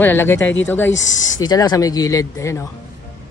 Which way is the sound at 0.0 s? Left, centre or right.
Centre.